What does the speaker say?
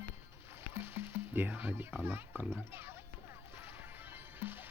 De hadi alak kalan.